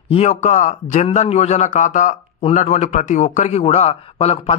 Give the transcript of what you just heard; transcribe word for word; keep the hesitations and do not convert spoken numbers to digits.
ఈ యొక్క జన్ధన్ యోజన ఖాతా ఉన్నటువంటి ప్రతి ఒక్కరికి కూడా వాళ్ళకు.